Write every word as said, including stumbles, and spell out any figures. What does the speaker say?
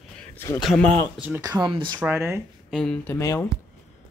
It's gonna come out. It's gonna come this Friday in the mail.